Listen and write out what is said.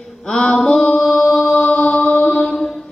Amon.